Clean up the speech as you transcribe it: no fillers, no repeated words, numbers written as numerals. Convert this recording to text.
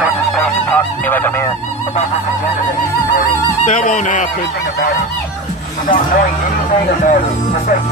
Talk to me like a man about this agenda that he's supporting. That won't happen. Without knowing anything about it. Just like.